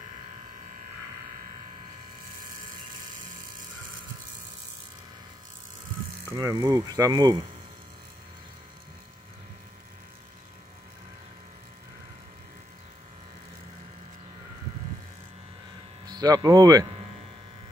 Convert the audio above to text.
Come here, move. Stop moving. Stop moving.